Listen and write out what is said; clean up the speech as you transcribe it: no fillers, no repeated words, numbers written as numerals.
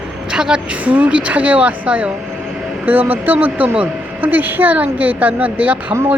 차가 줄기차게 왔어요. 그러면 뜨문뜨문. 근데 희한한 게 있다면 내가 밥 먹을